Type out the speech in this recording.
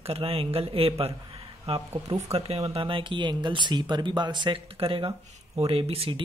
कर रहा है एंगल ए पर। आपको प्रूफ करके बताना है कि ये एंगल सी पर भी बाइसेक्ट करेगा और ABCD।